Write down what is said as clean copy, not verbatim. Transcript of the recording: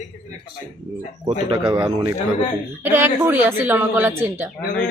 কত টাকা আনুমানিক ক্ষয়ক্ষতি? এটা 1 ভরি আছিল আমার গলার চেনটা।